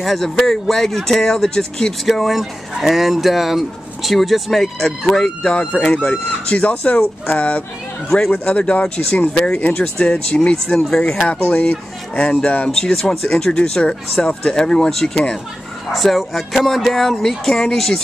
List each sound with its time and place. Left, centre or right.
0.0 s speech: centre
2.0 s speech: centre
6.2 s speech: left
10.8 s speech: centre
11.1 s speech: left; by 18.0 s centre